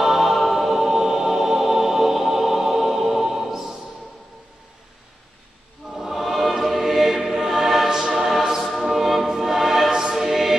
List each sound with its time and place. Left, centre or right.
0.0 s music: centre
5.9 s choir: centre